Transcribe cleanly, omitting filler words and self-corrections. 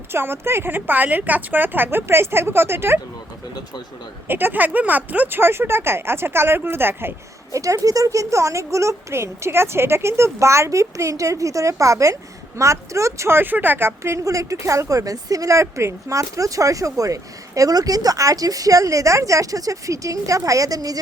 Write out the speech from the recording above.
চমৎকার, এখানে পার্লের কাজ করা থাকবে। প্রাইস থাকবে কত এটার? এটা থাকবে মাত্র 600 টাকায়। আচ্ছা, কালারগুলো দেখাই। এটার ভিতর কিন্তু অনেকগুলো প্রিন্ট, ঠিক আছে? এটা কিন্তু বারবি প্রিন্টের ভিতরে পাবেন মাত্র 600 টাকা। প্রিন্টগুলো একটু খেয়াল করবেন, সিমিলার প্রিন্ট, মাত্র 600 করে। এগুলো কিন্তু artificial leather, just হচ্ছে ফিটিংটা ভাইয়াদের নিজের।